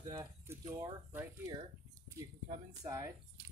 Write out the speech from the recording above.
The door right here, you can come inside.